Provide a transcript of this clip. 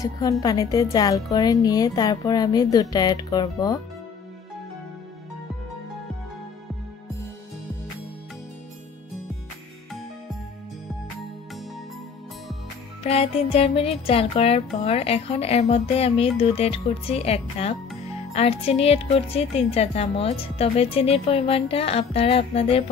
কিছুক্ষণ পানিতে জাল করে নিয়ে তারপর আমি দুধটা অ্যাড করব। প্রায় 3-4 মিনিট জাল করার পর এখন এর মধ্যে আমি দুধ অ্যাড করছি 1 কাপ আর চিনি অ্যাড করছি 3 চা চামচ। তবে চিনির পরিমাণটা আপনারা আপনাদের